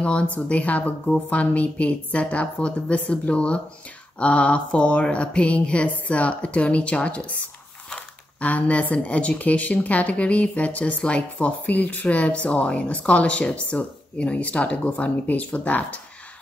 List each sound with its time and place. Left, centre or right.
0.0 s speech: left
11.3 s speech: left